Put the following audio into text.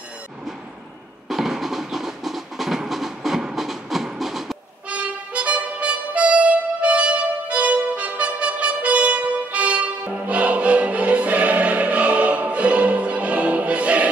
(no speech)